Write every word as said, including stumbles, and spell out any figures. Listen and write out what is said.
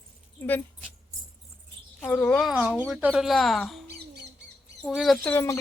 ಬನ್ನಿ. ಅವರು ಹೂ ಬಿಟ್ಟವರೆಲ್ಲ ಹೂವಿಗೆ ಹತ್ತವೆ ಮಗಳು.